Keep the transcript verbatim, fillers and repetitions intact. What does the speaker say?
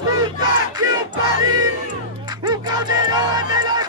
Puta que o pariu! O Caldeirão é melhor.